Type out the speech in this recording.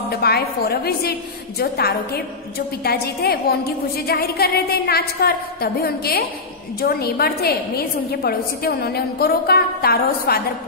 By for a visit. जो तारो के जो पिताजी थे, वो उनकी खुशी जाहिर कर रहे थे नाचकर। तभी उनके जो नेबर थे, मीन्स उनके पड़ोसी थे, उन्होंने उनको रोका। Taro's father.